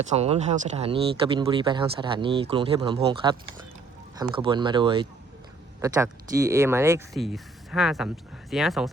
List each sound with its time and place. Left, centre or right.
0.1 s speech: right; by 8.9 s centre